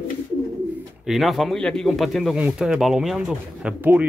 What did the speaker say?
Y nada, familia, aquí compartiendo con ustedes, palomeando. El Puri.